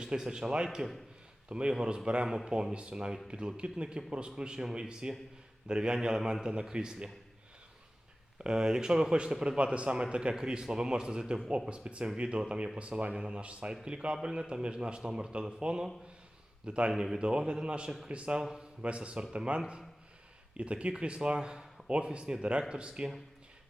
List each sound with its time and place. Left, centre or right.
0.0 s a man's voice: centre
2.2 s a man's voice: centre
8.4 s a man's voice: centre